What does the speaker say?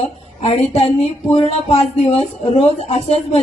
आणि त्यांनी पूर्ण 5 दिवस रोज असंच.